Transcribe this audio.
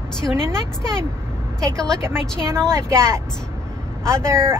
Tune in next time. Take a look at my channel. I've got other